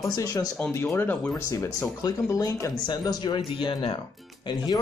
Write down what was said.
Compositions on the order that we receive it, so click on the link and send us your idea now. And here